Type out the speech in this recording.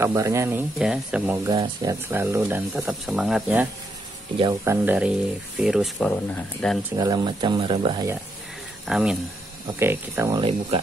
Kabarnya nih ya, semoga sehat selalu dan tetap semangat ya, dijauhkan dari virus corona dan segala macam mara bahaya. Amin. Oke, kita mulai buka.